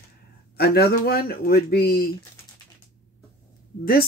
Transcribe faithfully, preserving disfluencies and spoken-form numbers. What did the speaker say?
Another one would be this.